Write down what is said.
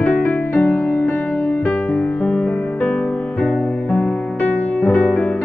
(no speech)